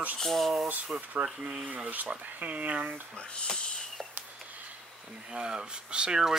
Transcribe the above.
Squall, Swift Reckoning, another Sleight of Hand. Nice. Then we have Satyr.